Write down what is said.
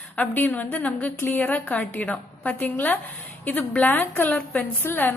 அப்படின்னு வந்து நமக்கு கிளியரா காட்டிடும். பாத்தீங்களா? இது Black colour pencil.